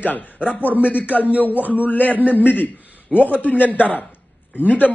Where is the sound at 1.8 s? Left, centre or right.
Left.